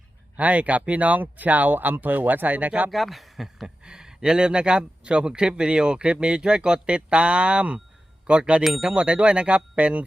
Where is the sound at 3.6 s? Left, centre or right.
Centre.